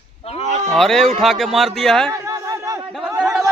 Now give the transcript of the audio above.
अरे उठा के मार दिया है।